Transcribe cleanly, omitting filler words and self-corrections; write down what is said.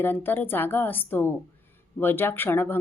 निरंतर जागा असतो व ज्या क्षणभंगुर.